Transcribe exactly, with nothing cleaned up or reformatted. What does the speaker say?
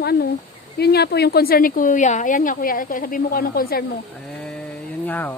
Ano, yun nga po yung concern ni Kuya. Ayan nga Kuya, sabi mo kung anong concern mo. Eh, yun nga ho.